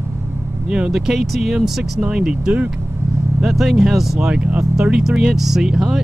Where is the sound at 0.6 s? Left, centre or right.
Centre.